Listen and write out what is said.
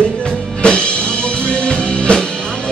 I'm a grinner.